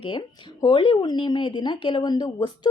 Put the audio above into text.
ಹೋಳಿ ಹುಣ್ಣಿಮೆಯ ದಿನ ಕೆಲವೊಂದು ವಸ್ತು.